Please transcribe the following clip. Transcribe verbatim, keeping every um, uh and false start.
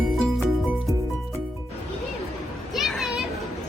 Gireyim mi? Girdim.